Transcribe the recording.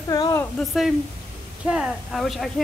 They're all the same cat. I wish I can't.